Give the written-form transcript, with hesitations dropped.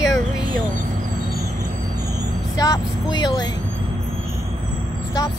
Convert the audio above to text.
Real. Stop squealing. Stop.